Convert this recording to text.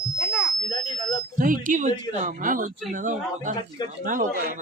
என்ன? நீ தாண்டி நல்லா கை கீ வச்சுக்கலாம், மேல வச்சிருந்தா தான் உட்காந்து மேல உட்கார.